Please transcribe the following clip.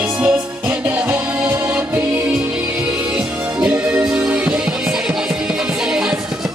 Christmas and a Happy New Year.